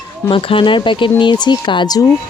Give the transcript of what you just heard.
মাখানার packet নিয়েছি, কাজু।